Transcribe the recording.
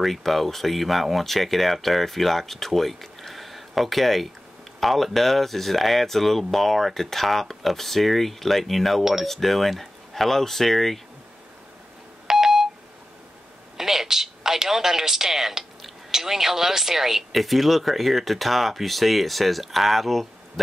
Repo, so you might want to check it out there if you like to tweak. Okay, all it does is it adds a little bar at the top of Siri, letting you know what it's doing. Hello, Siri. Mitch, I don't understand. Doing hello, Siri. If you look right here at the top, you see it says idle.